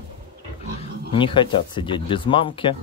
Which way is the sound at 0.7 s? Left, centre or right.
Centre.